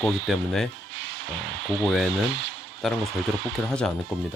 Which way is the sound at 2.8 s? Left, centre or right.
Centre.